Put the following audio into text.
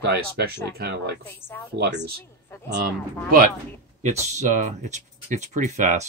Eye especially kind of like flutters, but it's pretty fast.